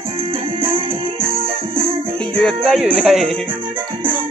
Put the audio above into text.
Iyo, itu ayo lah.